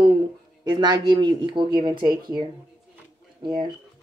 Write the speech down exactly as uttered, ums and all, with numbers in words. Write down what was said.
Who is not giving you equal give and take here. Yeah.